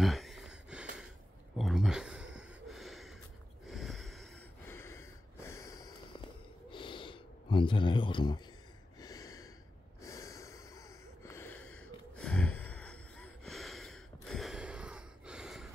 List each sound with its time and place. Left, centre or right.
0.0 s a sound: centre
4.6 s snort: centre
6.7 s a sound: centre
9.0 s gasp: centre
10.0 s snort: centre
11.7 s gasp: centre